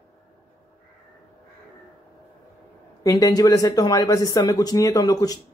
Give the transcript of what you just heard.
intangible asset तो हमारे पास इस समय कुछ नहीं है, तो हम लोग कुछ